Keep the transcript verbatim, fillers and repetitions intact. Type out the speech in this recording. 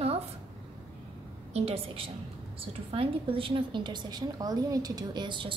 Of intersection. So to find the position of intersection, all you need to do is just